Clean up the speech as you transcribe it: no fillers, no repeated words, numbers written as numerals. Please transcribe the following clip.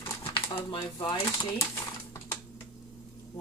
Of my Vishape.